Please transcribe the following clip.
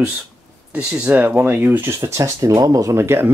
This is one I use just for testing lawnmowers when I get them.